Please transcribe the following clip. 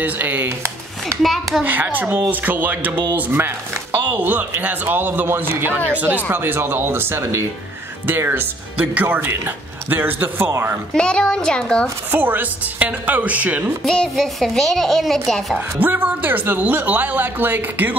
Is a map of Hatchimals Collectibles map. Oh, look, it has all of the ones you get on here. So this probably is all the 70. There's the garden. There's the farm. Meadow and jungle. Forest and ocean. There's the savannah and the desert. River, there's the Lilac Lake, Giggle.